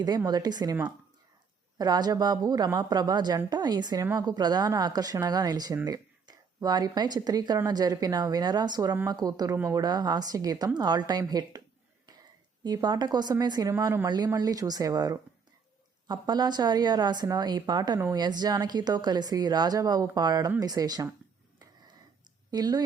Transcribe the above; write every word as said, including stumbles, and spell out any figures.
ఇదే మొదటి సినిమా. రాజబాబు, రమాప్రభ జంట ఈ సినిమాకు ప్రధాన ఆకర్షణగా నిలిచింది. వారిపై చిత్రీకరణ జరిపిన వినరా సూరమ్మ కూతురు మొగుడా హాస్యగీతం all time hit. ఈ పాట కోసమే సినిమాను మళ్లీ మళ్లీ చూసేవారు. అప్పలాచార్య రాసిన ఈ పాటను ఎస్. జానకితో కలిసి రాజబాబు పాడడం విశేషం. ఇల్లు.